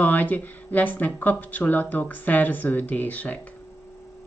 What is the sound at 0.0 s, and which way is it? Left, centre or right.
Speech, left.